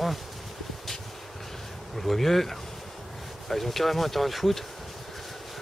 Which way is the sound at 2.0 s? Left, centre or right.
Centre.